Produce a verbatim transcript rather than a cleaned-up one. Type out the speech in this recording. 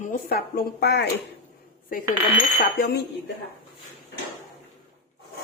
หมูสับลงไป ใส่เครื่องกับหมูสับยังมีอีกนะคะ